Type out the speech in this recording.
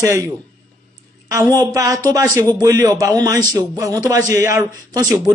Tell you, àwọn ọba tó bá ṣe gbogbo ilé ọba, wọ́n máa ń ṣe àwọn tó bá ṣe tó ń ṣe ògbóni.